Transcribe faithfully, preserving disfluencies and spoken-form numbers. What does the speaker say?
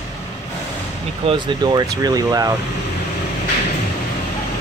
Let me close the door, it's really loud.